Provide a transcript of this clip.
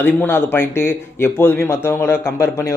13வது point, எப்போதுமே மற்றவங்களோட compare பண்ணி.